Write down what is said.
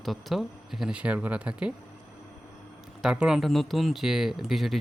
তথ্য এখানে শেয়ার করা থাকে। তারপর আমরা নতুন যে বিষয়টি।